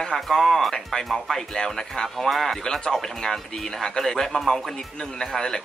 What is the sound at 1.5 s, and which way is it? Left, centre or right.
Speech, centre.